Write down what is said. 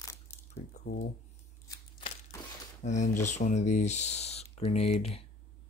Pretty cool. And then just one of these grenade.